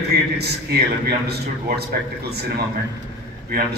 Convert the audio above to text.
Created scale and we understood what spectacle cinema meant. We understood.